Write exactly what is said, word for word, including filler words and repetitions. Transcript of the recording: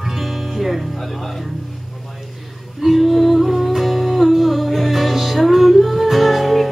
Here.